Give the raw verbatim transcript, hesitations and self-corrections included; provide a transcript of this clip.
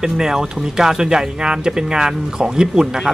เป็นแนวโทมิก้าส่วนใหญ่งานจะเป็นงานของญี่ปุ่นนะครับ